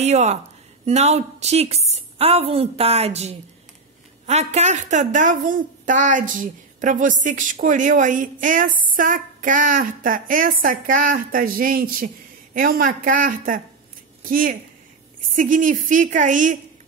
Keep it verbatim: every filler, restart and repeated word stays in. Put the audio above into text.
Aí, ó, Nautix, à vontade. A carta da vontade, para você que escolheu aí essa carta. Essa carta, gente, é uma carta que significa aí